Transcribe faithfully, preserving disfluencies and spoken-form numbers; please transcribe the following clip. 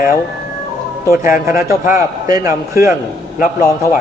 แล้ว ตัวแทนคณะเจ้าภาพได้นำเครื่องรับรองถวาย